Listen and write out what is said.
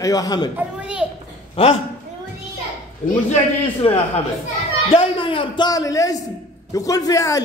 أيوه حمد. المذيع. ها؟ المذيع. المذيع دي اسمه يا حمد. دايما يا ابطال الاسم يكون فيه.